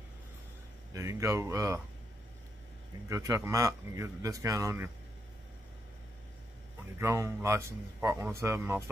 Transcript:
Yeah, you can go check them out and get a discount on your drone license, Part 107, all stuff.